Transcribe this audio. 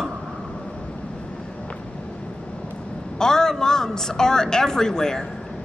Our alums are everywhere.